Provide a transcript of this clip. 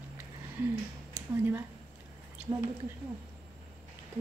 Oh, di ba? Mabuti siya.